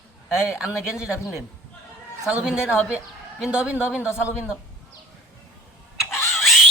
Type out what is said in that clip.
এই আপনি গেঞ্জিটা পিনদেন, চালু পিনদেন হবে, পিন্দ পিন্দ পিন্দ, চালু পিন্দ।